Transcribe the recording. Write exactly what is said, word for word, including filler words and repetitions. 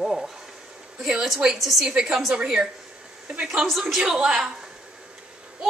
Wall. Okay, let's wait to see if it comes over here. If it comes, I'm gonna laugh.